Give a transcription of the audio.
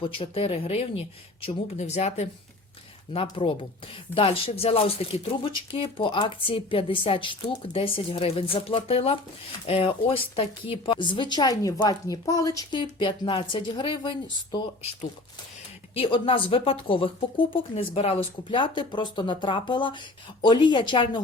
По 4 гривні, чому б не взяти на пробу. Далі взяла ось такі трубочки по акції 50 штук, 10 гривень заплатила. Ось такі звичайні ватні палички 15 гривень, 100 штук. І одна з випадкових покупок, не збиралась купляти, просто натрапила. Олія чайного.